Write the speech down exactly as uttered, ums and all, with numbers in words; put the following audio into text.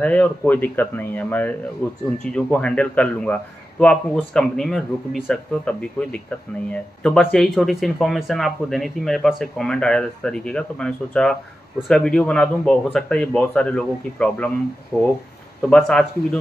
है और कोई दिक्कत नहीं है, मैं उस उन चीज़ों को हैंडल कर लूँगा, तो आप उस कंपनी में रुक भी सकते हो, तब भी कोई दिक्कत नहीं है। तो बस यही छोटी सी इन्फॉर्मेशन आपको देनी थी। मेरे पास एक कमेंट आया इस तरीके का, तो मैंने सोचा उसका वीडियो बना दूँ, हो सकता है ये बहुत सारे लोगों की प्रॉब्लम हो। तो बस आज की वीडियो।